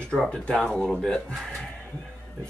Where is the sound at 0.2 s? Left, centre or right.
Centre.